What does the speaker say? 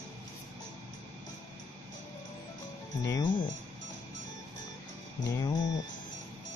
นิ้ว นิ้ว